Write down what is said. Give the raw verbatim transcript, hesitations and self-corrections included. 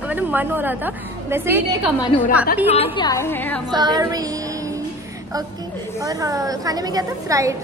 मतलब मन हो रहा था वैसे, पीने का मन हो रहा था, खा के आए हैं हम। Sorry, okay. और हाँ, खाने में क्या था? फ्राइड।